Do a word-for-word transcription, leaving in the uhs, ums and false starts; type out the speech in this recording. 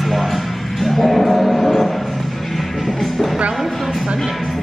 Growler feels funny.